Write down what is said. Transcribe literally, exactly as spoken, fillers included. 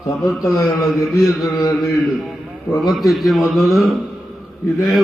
സമസ്ത കേരള ജംഇയ്യത്തുൽ ഉലമയിൽ പ്രവർത്തിച്ച് വന്നത് ഇതേ.